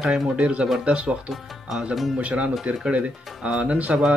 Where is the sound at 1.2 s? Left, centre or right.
Centre.